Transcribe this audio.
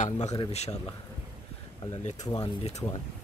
على المغرب ان شاء الله، على ليتوان. ليتوان.